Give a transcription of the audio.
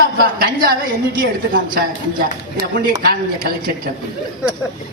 கஞ்சாவை என்னிட்டே எடுத்து காமிச்சாங்க. கஞ்சா இதை கொண்டு காமிங்க கலெக்டர் அப்படின்னு.